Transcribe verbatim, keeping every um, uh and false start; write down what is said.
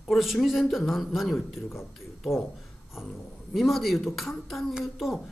これ須弥山って何、何を言ってるかっていうと、あの今で言うと簡単に言うと。